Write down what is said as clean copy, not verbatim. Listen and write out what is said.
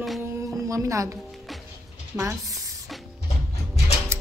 No laminado. Mas...